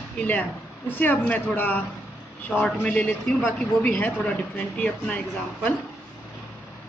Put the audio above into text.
11। उसे अब मैं थोड़ा शॉर्ट में ले लेती हूँ, बाकी वो भी है थोड़ा डिफरेंट ही अपना एग्जाम्पल।